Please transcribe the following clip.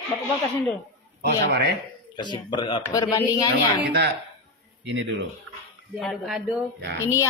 Bapak-bapak sini dulu. Oh, sabar ya. Kasih perbandingannya. Sabar, kita ini dulu. Diaduk-aduk. Ya. Ini.